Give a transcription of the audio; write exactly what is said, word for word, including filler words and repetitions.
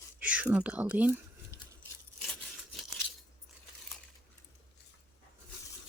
Şunu da alayım.